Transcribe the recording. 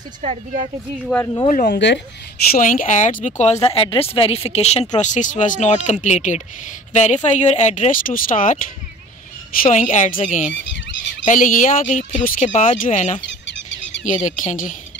कर दिया कि जी you are no longer showing ads because the address verification process was not completed, verify your address to start showing ads again. पहले ये आ गई, फिर उसके बाद जो है ना ये देखें जी।